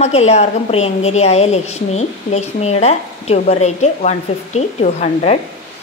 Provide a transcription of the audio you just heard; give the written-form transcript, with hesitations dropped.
നമുക്കെല്ലാവർക്കും പ്രിയങ്കരിയായ ലക്ഷ്മിയുടെ tuber rate 150 200.